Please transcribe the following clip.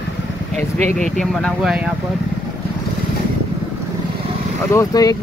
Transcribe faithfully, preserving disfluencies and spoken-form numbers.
S B I का A T M बना हुआ है यहाँ पर। और दोस्तों एक।